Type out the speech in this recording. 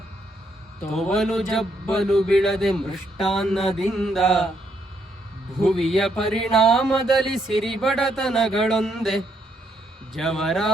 ತೊವಲು ಜಬ್ಬಲು ಬೀಳದೆ ಮೃಷ್ಟಾನ್ನದಿಂದ ಭುವಿಯ ಪರಿಣಾಮದಲ್ಲಿ ಸಿರಿಬಡತನಗಳೊಂದೆ ಜವರ.